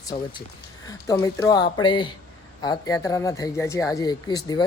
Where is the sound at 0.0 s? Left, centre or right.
Centre.